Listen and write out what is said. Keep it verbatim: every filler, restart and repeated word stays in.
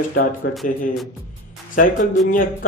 Start करते हैं। Cycle दुनिया का।